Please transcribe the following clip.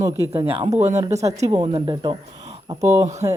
നോക്കിയിരിക്കുക. ഞാൻ പോകാന്ന് പറഞ്ഞിട്ട് സച്ചി പോകുന്നുണ്ട് കേട്ടോ. അപ്പോൾ.